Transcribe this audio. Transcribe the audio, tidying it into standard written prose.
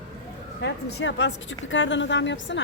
Hayatım şey yap, az küçük bir kardan adam yapsana.